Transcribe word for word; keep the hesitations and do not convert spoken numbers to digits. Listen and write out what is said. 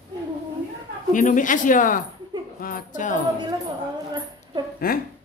Nginumi es ya. Kacau. Hah?